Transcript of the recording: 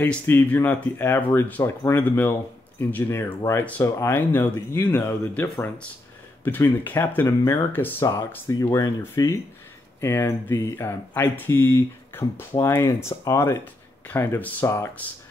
Hey, Steve, you're not the average, like run-of-the-mill engineer, right? So I know that you know the difference between the Captain America socks that you wear on your feet and the IT compliance audit kind of socks.